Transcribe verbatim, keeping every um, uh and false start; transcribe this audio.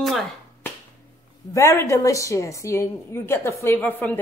Very delicious. You, you get the flavor from the